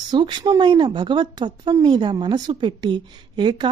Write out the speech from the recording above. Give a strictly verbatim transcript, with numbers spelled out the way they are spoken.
సూక్ష్మమైన భగవత్తత్వం మీద మనసు పెట్టి ఏకా.